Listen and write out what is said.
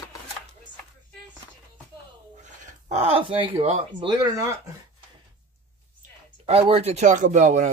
That was a professional fold. Oh, thank you. Believe it or not, I worked at Taco Bell when I